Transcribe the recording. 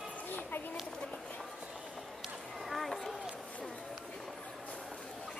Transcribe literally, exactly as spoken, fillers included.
Ahí viene tu primita. Ay, sí.